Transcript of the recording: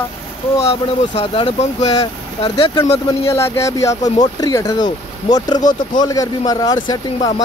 ओ आपणे वो साधारण पंखो है। और देखण में तो मने इयां लागे है भी आ कोई मोटर ही अठे तो, मोटर को तो खोल कर बीं मां राड सेटिंग बा।